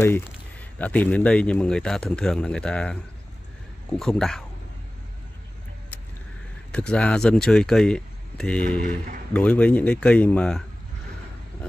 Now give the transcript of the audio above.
Đã tìm đến đây nhưng mà người ta thường thường là người ta cũng không đào. Thực ra dân chơi cây ấy, thì đối với những cái cây mà